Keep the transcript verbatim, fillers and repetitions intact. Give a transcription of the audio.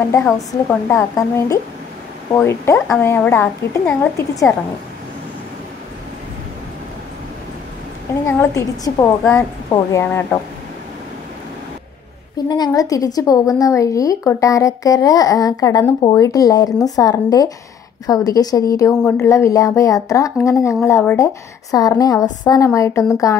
അവന്റെ ഹൗസിൽ കൊണ്ടാക്കാൻ വേണ്ടി പോയിട്ട് അവനെ അവിടെ ആക്കിയിട്ട് ഞങ്ങൾ തിരിച്ചിറങ്ങി. ഇനി ഞങ്ങൾ തിരിച്ചു പോകാൻ പോവുകയാണ് കേട്ടോ. പിന്നെ ഞങ്ങൾ തിരിച്ചു പോകുന്ന വഴി കൊട്ടാരക്കര കടന്നു പോയിട്ടില്ലായിരുന്നു സാറിന്റെ ഭൗതിക ശരീരവും കൊണ്ടുള്ള വിലാപയാത്ര. അങ്ങനെ ഞങ്ങൾ അവിടെ സാറിനെ അവസാനമായിട്ടൊന്ന് കാണാൻ.